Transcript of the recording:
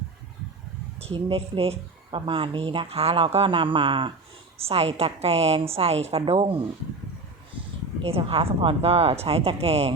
ชิ้นเล็กๆประมาณนี้นะคะ เราก็นำมาใส่ตะแกรงใส่กระด้ง นี่นะคะสมพรก็ใช้ตะแกรง